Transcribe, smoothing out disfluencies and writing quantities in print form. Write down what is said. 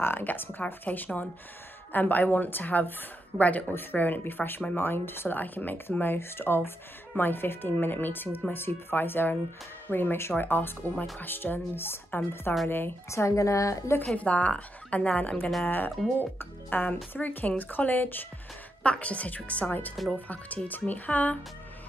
And get some clarification on. But I want to have read it all through and it be fresh in my mind so that I can make the most of my 15-minute meeting with my supervisor and really make sure I ask all my questions thoroughly. So I'm gonna look over that and then I'm gonna walk through King's College back to Sidgwick site to the law faculty to meet her.